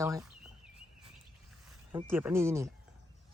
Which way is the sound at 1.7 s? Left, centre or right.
Centre.